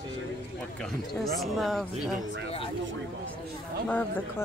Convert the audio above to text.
Just love the club.